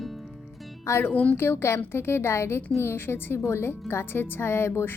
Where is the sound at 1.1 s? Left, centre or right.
Left.